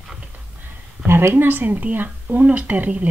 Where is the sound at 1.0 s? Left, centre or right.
Right.